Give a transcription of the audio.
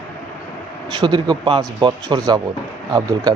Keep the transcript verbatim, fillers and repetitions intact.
সুদীর্ঘ পাঁচ বছর যাবৎ আব্দুল কাদের।